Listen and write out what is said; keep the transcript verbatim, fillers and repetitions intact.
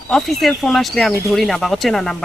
অফিসের ফোন আসলে আমি ধরি না বা অচেনা নাম্বার।